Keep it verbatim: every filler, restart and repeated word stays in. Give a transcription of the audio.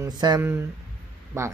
Xem bạn.